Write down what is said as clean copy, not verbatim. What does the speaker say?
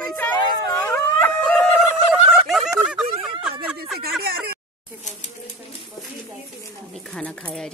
अभी खाना खाया।